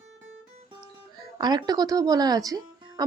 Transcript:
আর একটা কথাও বলার আছে।